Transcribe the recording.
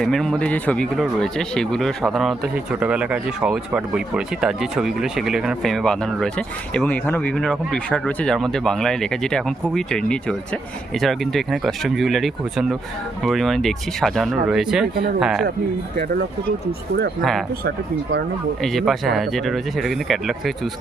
ফ্রেমের মধ্যে যে ছবিগুলো রয়েছে সেগুলো সাধারণত সেই ছোটোবেলাকার যে সহজ পাঠ বই পড়েছি তার যে ছবিগুলো সেগুলো এখানে ফ্রেমে বাঁধানো রয়েছে। এবং এখানেও বিভিন্ন রকম টি শার্ট রয়েছে যার মধ্যে বাংলায় লেখা, যেটা এখন খুবই ট্রেন্ডি চলছে। এছাড়াও কিন্তু এখানে কাস্টম জুয়েলারি খুব প্রচণ্ড পরিমাণে দেখছি সাজানো রয়েছে। হ্যাঁ, আপনি ক্যাটালগ থেকেও চুজ করে আপনার কিন্তু শার্টে প্রিন্ট করানো। এই যে পাশে, হ্যাঁ, যেটা রয়েছে সেটা কিন্তু ক্যাটালগ থেকে চুজ।